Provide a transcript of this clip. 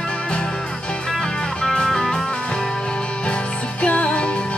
So come.